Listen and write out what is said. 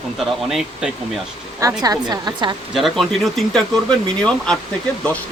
এখন তারা অনেকটাই কমে আসছে, অনেক কমে আসছে। যারা কন্টিনিউ তিনটা করবেন মিনিমাম 8 থেকে 10।